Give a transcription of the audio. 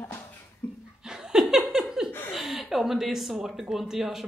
Ja, men det är svårt, det går inte att göra så.